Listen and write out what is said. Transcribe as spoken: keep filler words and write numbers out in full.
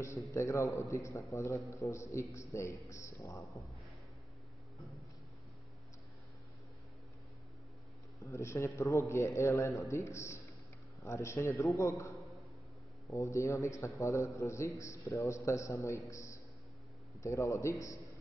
Integral od x na kvadrat kroz x dx, ovako. Rješenje prvog je ln od x, a rješenje drugog, ovdje imam x na kvadrat kroz x, preostaje samo x. Integral od x.